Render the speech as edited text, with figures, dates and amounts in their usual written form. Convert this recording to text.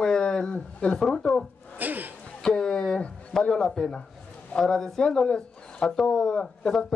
El fruto que valió la pena. Agradeciéndoles a todas esas